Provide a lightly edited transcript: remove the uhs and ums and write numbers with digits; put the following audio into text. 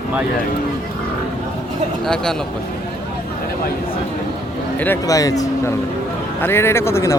91। এটা একটু বাই হয়েছে। আর এটা কত কিনা?